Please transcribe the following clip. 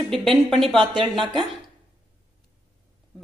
இப்படி பெண்ட் பண்ணி பார்த்தேன்னாக்கா.